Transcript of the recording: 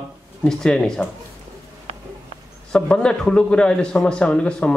निश्चय नै छ। सबभन्दा ठुलो कुरा अहिले समस्या भनेको।